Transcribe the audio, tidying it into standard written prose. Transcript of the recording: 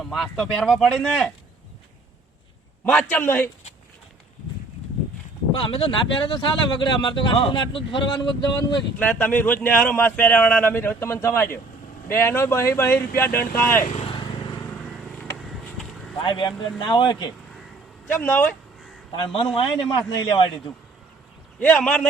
Mask તો પહેરવા પડે ને. માસ ચમ નહીં? પણ અમે તો ના પહેરે તો ચાલે વગડે, અમારે તો આટલું ને આટલું જ ફરવાનું હોય, જવાનું હોય કે. એટલે તમે રોજ નેહારો માસ્ક પહેર્યા વાળા, અમે રોજ તમને જવા દો. બેનો બહી બહી રૂપિયા દંડ થાય. સાહેબ, એમ તો ના હોય કે. ચમ ના હોય? તાર મન આય ને માસ્ક નહીં લેવા દીધું. એ અમાર.